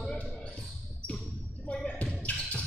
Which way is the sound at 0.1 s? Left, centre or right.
Centre.